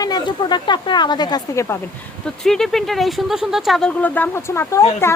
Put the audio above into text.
ন্যায্য প্রোডাক্ট আপনারা আমাদের কাছ থেকে পাবেন। তো 3D প্রিন্টের এই সুন্দর সুন্দর চাদরগুলোর দাম হচ্ছে মাত্র।